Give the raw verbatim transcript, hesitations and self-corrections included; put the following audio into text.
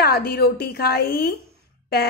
आधी रोटी खाई।